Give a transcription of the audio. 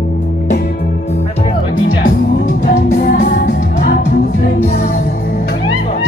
Bukannya aku sengaja.